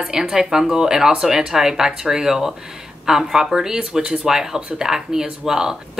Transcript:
Antifungal and also antibacterial properties, which is why it helps with the acne as well.